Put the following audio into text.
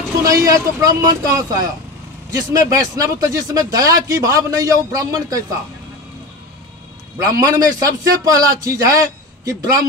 तो नहीं है तो ब्राह्मण कहाँ से आया? जिसमें वैष्णव तो जिसमें दया की भाव नहीं है वो ब्राह्मण कैसा? ब्राह्मण में सबसे पहला चीज है कि ब्राह्मण।